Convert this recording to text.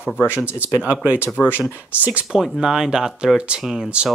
Versions, it's been upgraded to version 6.9.13. So